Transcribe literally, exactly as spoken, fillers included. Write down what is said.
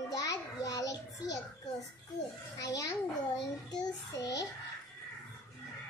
Galaxy Eco School. I am going to say.